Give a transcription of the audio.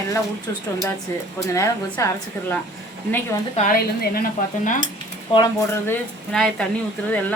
எல்லாம் உரிச்சு வச்சுட்டு வந்தாச்சு. கொஞ்சம் நேரம் கழிச்சு அரைச்சிக்கிடலாம். இன்றைக்கி வந்து காலையிலேருந்து என்னென்ன பார்த்தோன்னா, கோலம் போடுறது, விநாயகர் தண்ணி ஊற்றுறது எல்லாம்.